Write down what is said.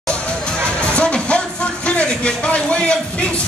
From Hartford, Connecticut, by way of Kingston.